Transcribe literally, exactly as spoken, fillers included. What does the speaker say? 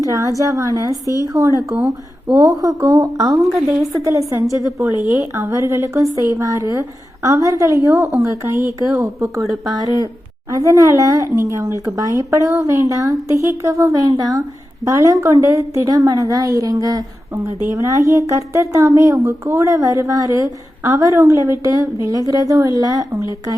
ராஜாவான சீகோனுக்கும் ஓகுக்கும் அவங்க தேசத்தில் செஞ்சது போலயே அவர்களுக்கும் செய்வார். அவர்களையும் உங்கள் கைக்கு ஒப்பு கொடுப்பாரு. அதனால் நீங்கள் அவங்களுக்கு பயப்படவும் வேண்டாம், திகைக்கவும் வேண்டாம். பலம் கொண்டு திடமனதாக இருங்க. உங்கள் தேவனாகிய கர்த்தர் தாமே உங்கள் கூட வருவார். அவர் உங்களை விட்டு விலகிறதும் இல்லை, உங்களை கை.